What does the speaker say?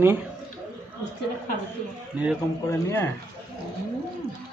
এরকম করে নিয়ে।